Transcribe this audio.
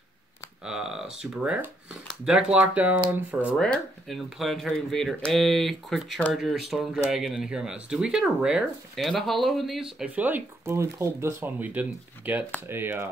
Super rare. Deck Lockdown for a rare. And Planetary Invader A, Quick Charger, Storm Dragon, and Hero Menace. Did we get a rare and a holo in these? I feel like when we pulled this one, we didn't get a